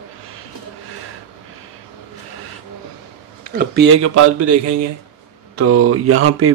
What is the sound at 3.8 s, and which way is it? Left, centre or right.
Speech, right.